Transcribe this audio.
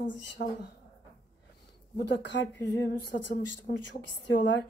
İnşallah. Bu da kalp yüzüğümüz satılmıştı. Bunu çok istiyorlar.